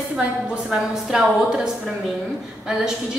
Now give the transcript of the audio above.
Se você vai mostrar outras pra mim, mas acho que de